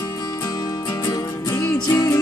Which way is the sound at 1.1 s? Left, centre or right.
Left.